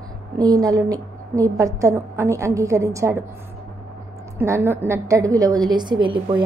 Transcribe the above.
నీ నలుని, నీ భర్తను అని అంగీకరించాడు. నన్ను నట్టడవిలో వదిలేసి వెళ్ళిపోయాడు.